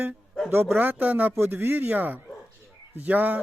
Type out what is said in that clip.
До брата на подвір'я, я.